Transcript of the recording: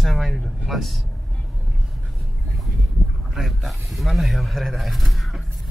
Sama ini loh, Mas Reta. Mana ya Mas Reta ya?